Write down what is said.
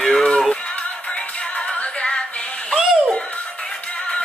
You. Oh!